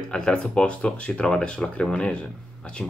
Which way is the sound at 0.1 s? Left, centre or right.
Centre.